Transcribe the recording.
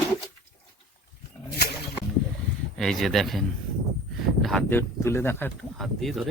এই যে দেখেন, হাত দিয়ে তুলে দেখা একটু, হাত দিয়ে ধরে।